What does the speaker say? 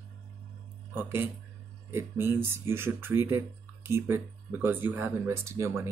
Okay, it means you should treat it, keep it, because you have invested your money.